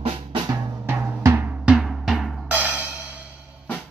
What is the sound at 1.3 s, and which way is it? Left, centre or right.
Drum, right.